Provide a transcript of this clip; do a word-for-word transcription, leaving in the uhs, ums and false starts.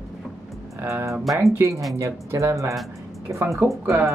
À, bán chuyên hàng Nhật cho nên là cái phân khúc.